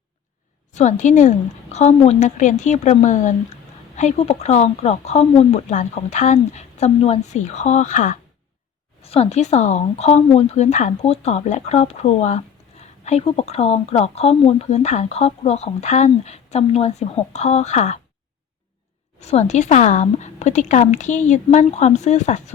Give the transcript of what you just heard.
ส่วนที่ 1 ข้อมูลนักเรียนที่ประเมิน ให้ผู้ปกครองกรอกข้อมูลบุตรหลานของท่านจำนวน 4 ข้อค่ะ ส่วนที่ 2 ข้อมูลพื้นฐานผู้ตอบและครอบครัว ให้ผู้ปกครองกรอกข้อมูลพื้นฐานครอบครัวของท่านจำนวน 16 ข้อค่ะ ส่วนที่ 3 พฤติกรรมที่ยึดมั่นความซื่อสัตย์